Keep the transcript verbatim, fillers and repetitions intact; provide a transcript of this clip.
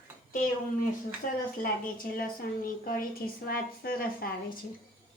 તે ઉમેરશું. સરસ લાગે છે, લસણની કળીથી સ્વાદ સરસ આવે છે.